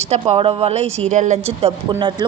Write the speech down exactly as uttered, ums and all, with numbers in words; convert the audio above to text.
Disturb అవడం వల్ల ఈ సీరియల్ నుంచి తప్పుకున్నట్లు.